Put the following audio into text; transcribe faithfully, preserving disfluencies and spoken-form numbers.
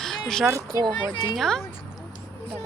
Жаркого дня.